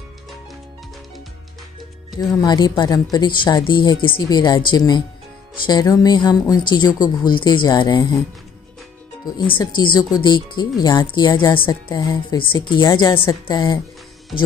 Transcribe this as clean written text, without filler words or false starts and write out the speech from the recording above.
जो हमारी पारंपरिक शादी है किसी भी राज्य में, शहरों में हम उन चीज़ों को भूलते जा रहे हैं। तो इन सब चीज़ों को देख के याद किया जा सकता है, फिर से किया जा सकता है। जो।